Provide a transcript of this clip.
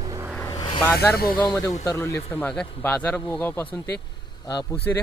बाजार बोगावमध्ये उतरलो लिफ्ट मागत. बाजार बोगावपासून ते पुसिरे.